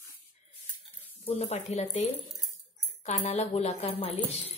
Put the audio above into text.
पूर्ण पाठीला तेल, कानाला गोलाकार मालिश.